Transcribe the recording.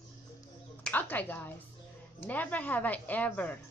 Okay, guys. Never have I ever.